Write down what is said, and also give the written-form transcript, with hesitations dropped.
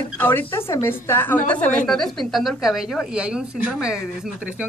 Ahorita se me está despintando el cabello y hay un síndrome de desnutrición.